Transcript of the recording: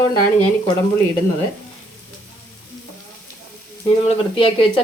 അതുകൊണ്ടാണ് ഞാൻ ഈ കുടംപുളി ഇടുന്നത്. ഇനി നമ്മൾ വൃത്തിയാക്കി വെച്ച